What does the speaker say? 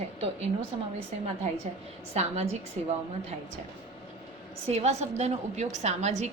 તો એનો સમાવેશ શેમાં થાય છે? સામાજિક સેવાઓમાં થાય છે. સેવા શબ્દનો ઉપયોગ સામાજિક.